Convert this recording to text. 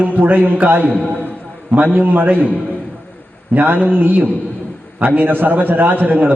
പുഴയും കായും മഞ്ഞും മഴയും ഞാനും നീയും അങ്ങനെ സർവചരാചരങ്ങളും.